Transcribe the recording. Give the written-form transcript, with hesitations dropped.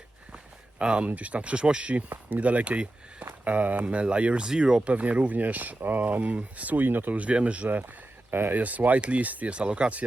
Gdzieś tam w przyszłości niedalekiej. Layer Zero pewnie również, Sui, no to już wiemy, że jest whitelist, jest alokacja.